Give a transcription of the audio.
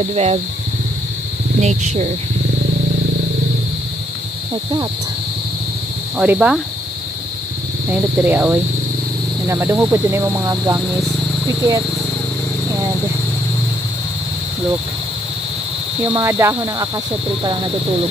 We have nature. Like that. O, diba? Ayun, diri oy. Na madungog pa dyan yung mga gangis, crickets, and look. Yung mga dahon ng acacia tree parang natutulog.